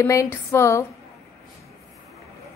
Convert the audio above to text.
Payment for.